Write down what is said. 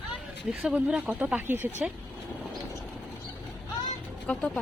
দেখছো বন্ধুরা কত পাখি এসেছে, কত।